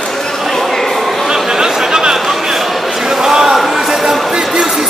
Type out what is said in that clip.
지금 하나, 둘, 셋, 하면 띄울 수.